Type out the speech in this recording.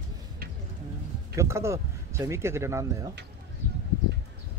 벽화도 재밌게 그려놨네요.